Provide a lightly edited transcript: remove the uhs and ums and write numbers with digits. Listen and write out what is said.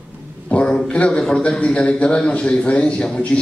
Creo que por táctica electoral no se diferencia muchísimo.